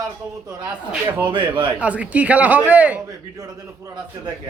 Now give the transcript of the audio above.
কবুতর আজকে হবে ভাই। আজকে কি খেলা হবে? হবে, ভিডিওটা যেন পুরো আজকে দেখে।